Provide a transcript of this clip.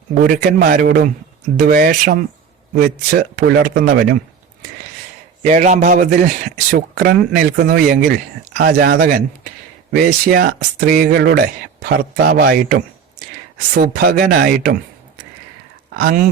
ഗുരുക്കന്മാരോടും ദ്വേഷം വെച്ച് പുലർത്തുന്നവനും, ഏഴാം ഭാവത്തിൽ ശുക്രൻ നിൽക്കുന്നു എങ്കിൽ ആ ജാതകൻ വേശ്യ സ്ത്രീകളുടെ ഭർത്താവായിട്ടും സുഭഗനായിട്ടും.